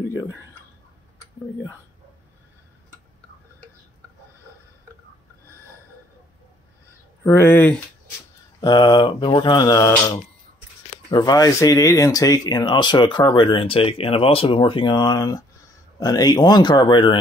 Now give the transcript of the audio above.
Together. There we go. Hooray. I've been working on a revised 8.8 intake and also a carburetor intake, and I've also been working on an 8.1 carburetor.